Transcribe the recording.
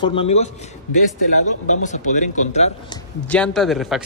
Forma, amigos, de este lado vamos a poder encontrar llanta de refacción.